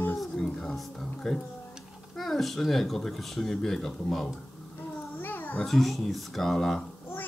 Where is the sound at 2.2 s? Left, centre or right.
Centre.